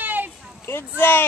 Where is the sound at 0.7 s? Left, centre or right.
Left.